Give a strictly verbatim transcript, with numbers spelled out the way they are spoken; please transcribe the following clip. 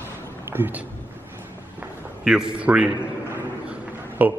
Ut. You're free. Oh.